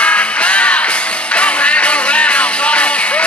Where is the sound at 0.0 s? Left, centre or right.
Left.